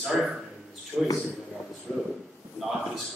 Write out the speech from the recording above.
Sorry for making this choice and going down this road, not just.